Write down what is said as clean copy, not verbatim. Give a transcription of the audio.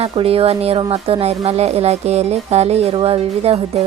ಕುಡಿಯುವ ನೀರು ಮತ್ತು ನೈರ್ಮಲ್ಯ ಇಲಾಖೆಯಲ್ಲಿ ಖಾಲಿ ಇರುವ ವಿವಿಧ ಹುದ್ದೆಗಳ.